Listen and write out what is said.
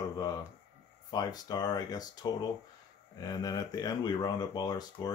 Of a 5-star, I guess, total. And then at the end, we round up all our scores.